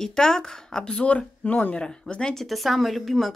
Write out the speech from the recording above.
Итак, обзор номера. Вы знаете, это самая любимая